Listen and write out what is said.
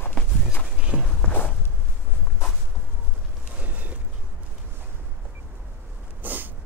Jest pierwszy.